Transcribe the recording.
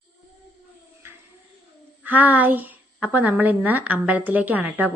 Hi, അപ്പോൾ നമ്മളിന്ന് അമ്പലത്തിലേക്കാണ് കേട്ടോ.